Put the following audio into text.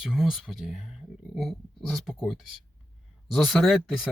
Господі, заспокойтеся. Зосередьтеся.